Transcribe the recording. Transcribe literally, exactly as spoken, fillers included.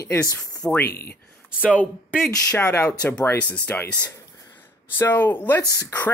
Is free. So big shout out to Bryce's Dice. So let's crack.